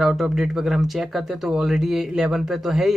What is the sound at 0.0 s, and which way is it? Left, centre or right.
Speech, centre.